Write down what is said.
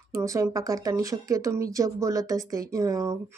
स्वयंपाक करताना शक्यतो मी जप बोलत असते.